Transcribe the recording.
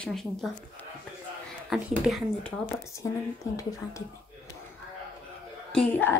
Machine. I'm here behind the door, but Sienna isn't going to find me. Do you,